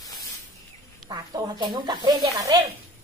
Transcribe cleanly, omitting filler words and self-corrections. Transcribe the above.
Patoja que nunca aprende a barrer.